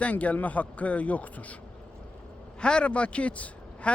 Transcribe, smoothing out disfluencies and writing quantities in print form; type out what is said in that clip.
Gelme hakkı yoktur. Her vakit, her